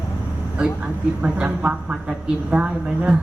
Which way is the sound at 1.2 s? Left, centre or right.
Right.